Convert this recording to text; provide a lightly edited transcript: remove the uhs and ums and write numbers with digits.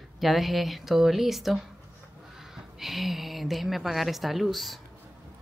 Ya dejé todo listo. Déjenme apagar esta luz.